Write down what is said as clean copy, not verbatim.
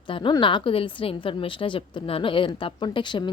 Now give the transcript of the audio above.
నాకు తెలిసిన ఇన్ఫర్మేషనే చెప్తున్నాను. ఏదైనా తప్పుంటే.